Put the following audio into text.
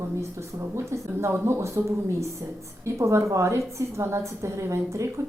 Місту Славути на одну особу в місяць. І по Варварівці з 12 гривень 3 копійки.